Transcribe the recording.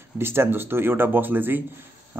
Distance जस्तो एउटा बसले चाहिँ।